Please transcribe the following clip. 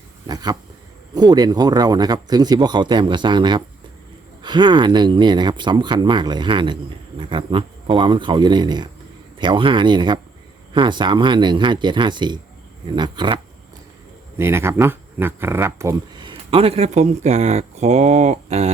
นะครับ คู่เด่นของเรานะครับ ถึงสิบ่เขาแต้มก็สร้างนะครับ51เนี่ยนะครับสำคัญมากเลย51เนี่ยนะครับเนาะเพราะว่ามันเขาอยู่ในเนี่ยแถว5นี่นะครับ53 51 57 54นะครับ นี่นะครับเนาะนะครับผมเอานะครับผมก็ขอ